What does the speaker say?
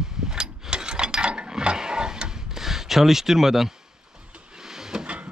Çalıştırmadan.